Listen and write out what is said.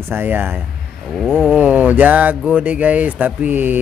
saya. Oh, jago deh guys, tapi.